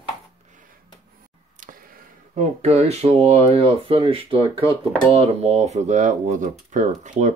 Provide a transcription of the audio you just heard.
Okay, so I finished, I cut the bottom off of that with a pair of clippers.